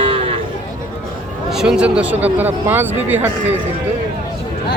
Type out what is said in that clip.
শুনছেন দর্শক আপনারা, পাঁচবিবি হাট থেকে কিন্তু।